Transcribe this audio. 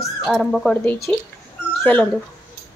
ଆରମ୍ଭ କରିଦେଇଛି। ଚାଲନ୍ତୁ।